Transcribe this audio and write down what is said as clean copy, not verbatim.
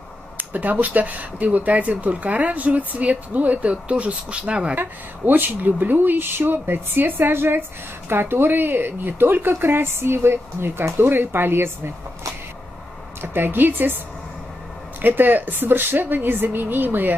Потому что вот один только оранжевый цвет, ну, это тоже скучновато. Очень люблю еще те сажать, которые не только красивы, но и которые полезны. Тагетес – это совершенно незаменимые.